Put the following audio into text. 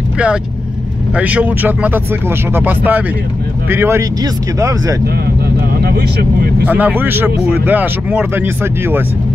5. А еще лучше от мотоцикла что-то поставить. Да. Переварить диски, да, взять? Да. Она выше будет. Она выше будет, да, чтобы морда не садилась.